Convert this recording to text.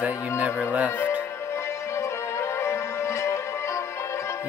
That you never left.